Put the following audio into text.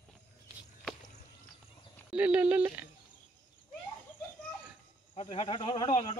ले ले ले ले। हट हट हट हट हट।